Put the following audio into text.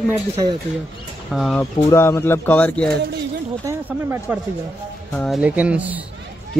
Mat बिछाई जाती है। हाँ, पूरा मतलब कवर किया है। बड़े इवेंट होते हैं, सब में मैट पड़ती है। हाँ, लेकिन।